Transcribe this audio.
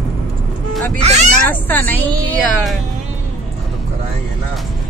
अभी तक नाश्ता नहीं किया। तो कराएंगे ना।